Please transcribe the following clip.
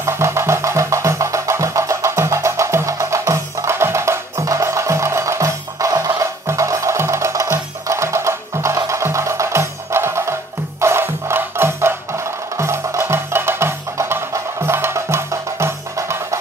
(no speech)